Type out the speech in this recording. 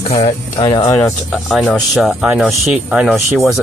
I know she was.